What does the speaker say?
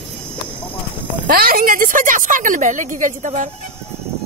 হ্যাঁ, হিঙ্গা যে সোজা সরকার বেলে কি গেছি তারপর।